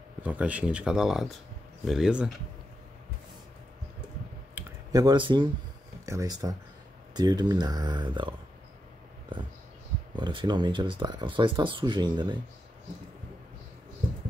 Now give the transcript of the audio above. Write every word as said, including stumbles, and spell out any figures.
Uma caixinha de cada lado, beleza? E agora sim, ela está terminada, ó. Tá? Agora finalmente ela está. Ela só está suja ainda, né?